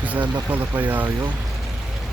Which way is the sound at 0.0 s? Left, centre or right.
Right.